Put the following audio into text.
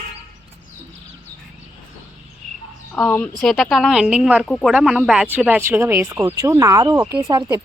శీతాకాలం ఎండింగ్ వరకు కూడా మనం బ్యాచ్లు బ్యాచ్లుగా వేసుకోవచ్చు. నారు ఒకేసారి.